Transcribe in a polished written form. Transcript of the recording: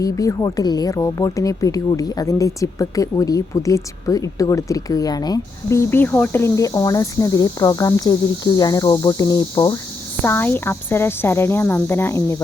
ബിബി ഹോട്ടലിലെ റോബോട്ടിനെ പിടികൂടി അതിന്റെ ചിപ്പൊക്കെ ഊരി പുതിയ ചിപ്പ് ഇട്ടുകൊടുത്തിരിക്കുകയാണ്. ബിബി ഹോട്ടലിന്റെ ഓണേഴ്സിനെതിരെ പ്രോഗ്രാം ചെയ്തിരിക്കുകയാണ് റോബോട്ടിനെ ഇപ്പോൾ. സായി, അപ്സര, ശരണ്യ, നന്ദന എന്നിവർ.